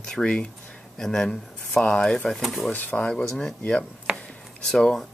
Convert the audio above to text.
3, and then 5. I think it was 5, wasn't it? Yep. So